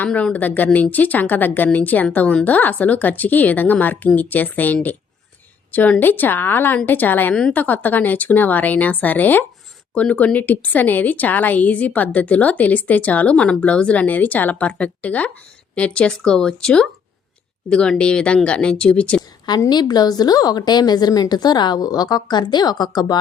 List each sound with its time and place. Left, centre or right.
0.1 s speech: centre
0.3 s a woman's voice: left
6.0 s a woman's voice: left
19.5 s a woman's voice: left